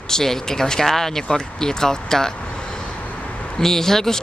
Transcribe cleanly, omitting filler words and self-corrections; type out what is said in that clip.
Eli koska äänikorttia kautta. Niin se on.